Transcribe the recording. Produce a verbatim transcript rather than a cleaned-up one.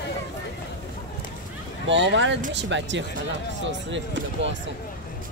باورت می‌شه بچه خالم سس ریخت لباسم.